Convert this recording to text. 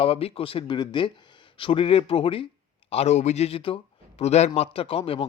স্বাভাবিক কোষের বিরুদ্ধে শরীরের প্রহরী আরও অভিযোজিত, প্রদাহের মাত্রা কম এবং।